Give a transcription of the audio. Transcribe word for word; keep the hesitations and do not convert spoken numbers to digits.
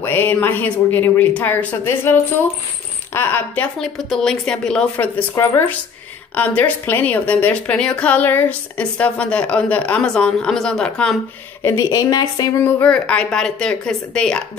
And my hands were getting really tired. So this little tool, I, I've definitely put the links down below for the scrubbers. Um, there's plenty of them. There's plenty of colors and stuff on the on the Amazon, Amazon dot com. And the Amax stain remover, I bought it there because they.